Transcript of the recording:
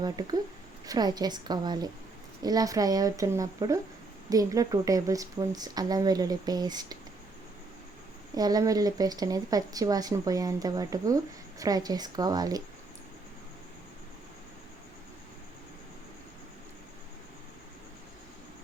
వరకు ఫ్రై చేసుకోవాలి. ఇలా ఫ్రై అవుతున్నప్పుడు దీంట్లో 2 టేబుల్ స్పూన్స్ అల్లం వెల్లుల్లి పేస్ట్. అల్లం వెల్లుల్లి పేస్ట్ అనేది పచ్చి వాసన పోయేంత వరకు ఫ్రై చేసుకోవాలి.